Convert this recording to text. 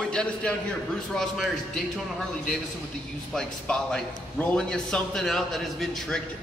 Dennis down here, Bruce Rossmeyer's Daytona Harley-Davidson with the used bike spotlight, rolling you something out that has been tricked